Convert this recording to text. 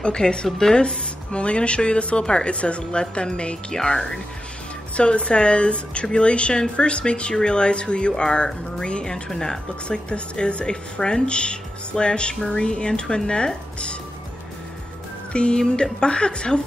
Okay, so this, I'm only gonna show you this little part. It says, let them make yarn. So it says, tribulation first makes you realize who you are, Marie Antoinette. Looks like this is a French slash Marie Antoinette themed box. How